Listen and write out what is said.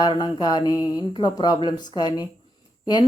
కారణం కానీ, ఇంట్లో ప్రాబ్లమ్స్ కానీ.